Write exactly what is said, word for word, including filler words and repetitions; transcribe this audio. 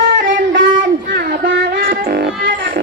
করেন দান।